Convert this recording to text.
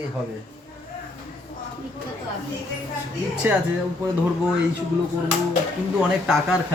হবে। ইচ্ছে আছে উপরে ধরবো, এইগুলো করবো, কিন্তু অনেক টাকার।